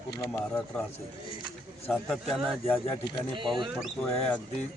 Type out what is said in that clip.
पूर्ण महाराष्ट्र असेल, सातत्यानं ज्या ज्या ठिकाणी पाऊस पडतो आहे, अगदी.